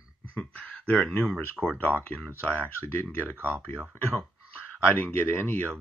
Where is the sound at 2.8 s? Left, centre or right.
Left.